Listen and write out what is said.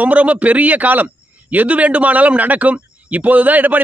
ரொம்ப ரொம்ப பெரிய காலம், எது வேண்டுமானாலும் நடக்கும். இப்போதுதான் எடப்பாடி.